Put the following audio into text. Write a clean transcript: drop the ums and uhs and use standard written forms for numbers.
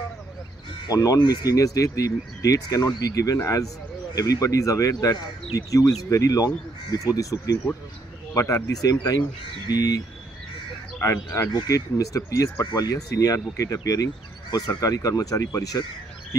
On non-miscellaneous day, the dates cannot be given as everybody is aware that the queue is very long before the Supreme Court. But at the same time, the advocate Mr. P.S. Patwalia, senior advocate appearing for Sarkari Karmachari Parishad, he